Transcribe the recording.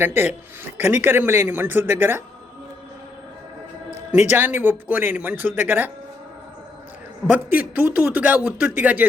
అంటే కనికరం లేని మనుషుల దగ్గర, నిజాన్ని ఒప్పుకోలేని మనుషుల దగ్గర, భక్తి తూతూతుగా ఉత్తుత్తిగా చేసే.